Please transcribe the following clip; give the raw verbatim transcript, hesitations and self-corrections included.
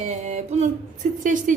Bunu streçleyeceğim.